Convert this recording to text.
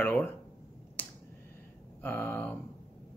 Calor.